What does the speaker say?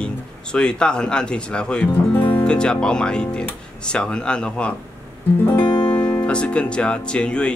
所以大横按听起来会更加饱满一点，小横按的话，它是更加尖锐。